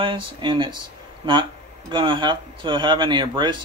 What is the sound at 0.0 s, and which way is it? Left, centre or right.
Speech, centre.